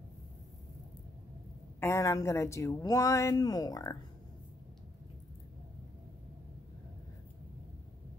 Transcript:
And I'm gonna do one more.